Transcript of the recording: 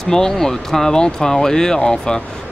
Train avant, train arrière, enfin.